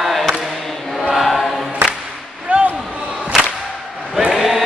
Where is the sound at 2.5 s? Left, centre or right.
Right.